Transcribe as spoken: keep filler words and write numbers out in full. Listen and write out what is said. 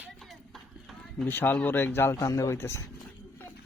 বিশাল বড় এক জাল টান দেওয়া হইতেছে।